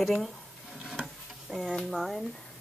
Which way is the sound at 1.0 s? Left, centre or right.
Centre.